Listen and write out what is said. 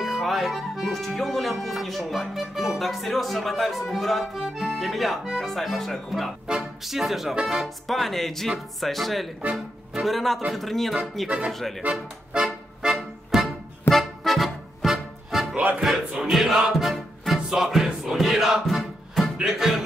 Hai, nu știu, eu nu le-am pus niciun like. Nu, dacă serios, cel mai tare s-a bucurat Emilian, ca să aibă așa cum da. Știți deja, Spania, Egipt, Seychelles. Lui Renato pentru Nina, nică nu jele. La Crețu Nina s-a prins lumina, de când